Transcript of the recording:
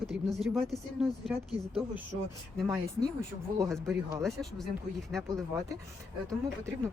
Потрібно згрібати сильно з грядки із-за того, що немає снігу, щоб волога зберігалася, щоб взимку їх не поливати. Тому потрібно.